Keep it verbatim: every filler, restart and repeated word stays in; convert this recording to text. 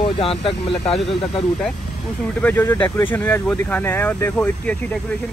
जहाँ तक मतलब ताज होटल तक का रूट है, उस रूट पे जो जो डेकोरेशन हुई है आज वो दिखाने आए हैं। और देखो इतनी अच्छी डेकोरेशन।